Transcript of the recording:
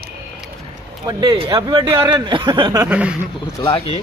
Birthday, happy birthday Aryan. चला के।